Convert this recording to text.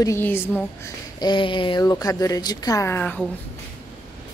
Turismo, locadora de carro.